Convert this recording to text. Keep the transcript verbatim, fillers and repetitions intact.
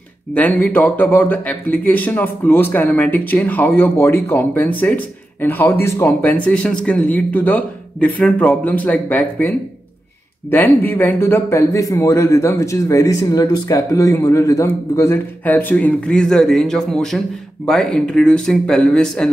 Then we talked about the application of closed kinematic chain, how your body compensates and how these compensations can lead to the different problems like back pain. Then we went to the pelvifemoral rhythm, which is very similar to scapulohumeral rhythm because it helps you increase the range of motion by introducing pelvis and